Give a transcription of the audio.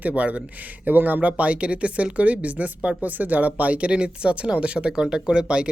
পারবেন। এবং আমরা পাইকারিতে সেল করি বিজনেস পারপাসে। যারা পাইকারি নিতে চাচ্ছেন আমাদের সাথে কন্ট্যাক্ট করে পাইকারি।